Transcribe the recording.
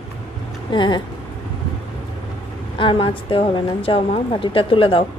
হ্যাঁ, আর মাজতেও হবে না। যাও মা, বাটিটা তুলে দাও।